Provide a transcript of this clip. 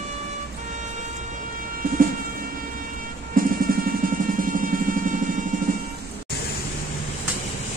(no speech)